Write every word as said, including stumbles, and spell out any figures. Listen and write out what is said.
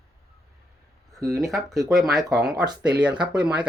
คือนี่ครับคือกล้วยไม้ของออสเตรเลียครับกล้วยไม้